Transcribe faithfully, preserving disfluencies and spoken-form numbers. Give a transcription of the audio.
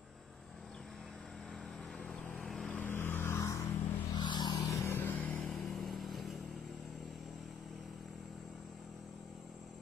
(no speech)